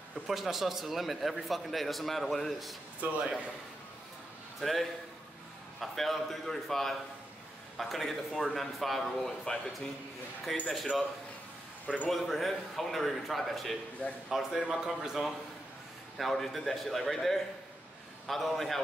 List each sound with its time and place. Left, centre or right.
0.3 s a man's voice: centre
3.0 s speech: right
4.6 s a man's voice: centre
12.1 s a man's voice: centre